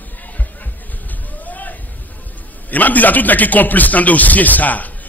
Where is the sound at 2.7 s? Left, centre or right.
Left.